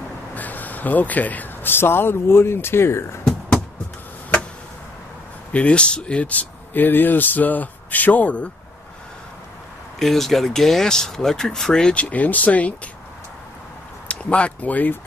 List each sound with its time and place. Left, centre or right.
0.3 s speech: left
5.5 s speech: left
9.9 s speech: centre
11.9 s speech: left
14.0 s speech: centre